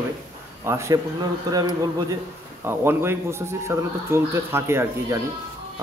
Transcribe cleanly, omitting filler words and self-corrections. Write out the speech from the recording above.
আর সে প্রশ্নের উত্তরে আমি বলবো যে অনগোয়িং প্রসেসিং সাধারণত চলতে থাকে আর কি, জানি।